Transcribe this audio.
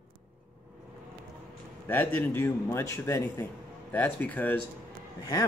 That didn't do much of anything. That's because the hammer